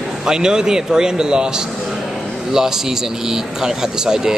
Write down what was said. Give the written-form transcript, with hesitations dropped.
I know at the very end of last season he kind of had this idea.